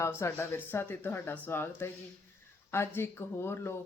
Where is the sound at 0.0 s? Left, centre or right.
Left.